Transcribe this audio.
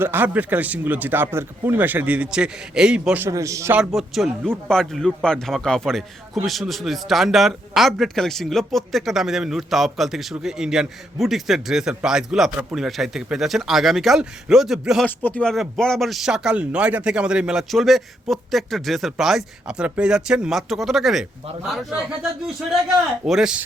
Update কালেকশনগুলো যেটা আপনাদেরকে পূর্ণিমা শাড়ি দিয়ে দিচ্ছে এই বছরের সর্বোচ্চ লুটপাট লুটপাট ধামাকা অফারে। খুবই সুন্দর সুন্দর স্ট্যান্ডার্ড আপডেট কালেকশনগুলো, প্রত্যেকটা দামি দামি নুট তাওয়াক্কাল থেকে শুরু করে ইন্ডিয়ান বুটিক্সের ড্রেসের প্রাইসগুলো আপনারা পূর্ণিমা শাড়ি থেকে পেয়ে যাচ্ছেন। আগামীকাল রোজ বৃহস্পতিবার বরাবর সকাল 9টা থেকে আমাদের এই মেলা চলবে। প্রত্যেকটা ড্রেসের প্রাইস আপনারা পেয়ে যাচ্ছেন মাত্র কত টাকা রে? 1200 টাকা। ওরে।